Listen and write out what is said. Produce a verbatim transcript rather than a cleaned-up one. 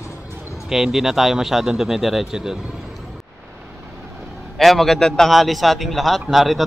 Kaya hindi na tayo masyadong dumidiretso dun. Eh, magandang tanghali sa ating lahat. Narito